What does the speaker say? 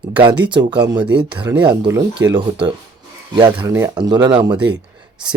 गांधी चौकामध्ये धरणे आंदोलन केलं होतं. या धरणे आंदोलनामध्ये.